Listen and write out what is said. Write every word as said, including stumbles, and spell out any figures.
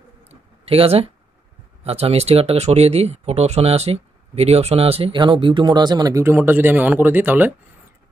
ঠিক আছে। আচ্ছা, আমি স্টিকারটাকে সরিয়ে দিই, ফটো অপশনে আসি, ভিডিও অপশনে আসি। এখানেও বিউটি মোড আছে, মানে বিউটি মোডটা যদি আমি অন করে দিই তাহলে।